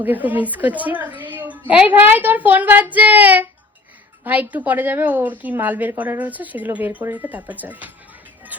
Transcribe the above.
ওকে খুব মিস করছি। এই ভাই, তোর ফোন বাজছে। ভাই একটু পরে যাবে, ওর কি মাল বের করা রয়েছে সেগুলো বের করে রেখে তারপর যাবে।